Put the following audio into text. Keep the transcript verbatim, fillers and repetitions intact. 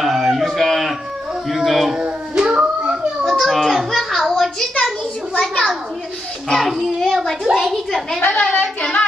啊，鱼竿，鱼钩。我都准备好，我知道你喜欢钓鱼，钓鱼，我就给你准备。来来来，点蜡。